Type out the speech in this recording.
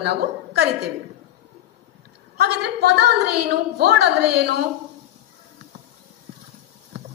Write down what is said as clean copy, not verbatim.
ನಾವು ಕರಿತೇವೆ. ಹಾಗಾದ್ರೆ ಪದ ಅಂದ್ರೆ ಏನು, ವರ್ಡ್ ಅಂದ್ರೆ ಏನು?